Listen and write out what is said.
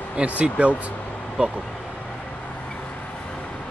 And seat belts buckle.